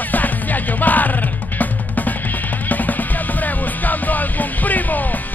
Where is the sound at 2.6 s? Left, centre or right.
Left.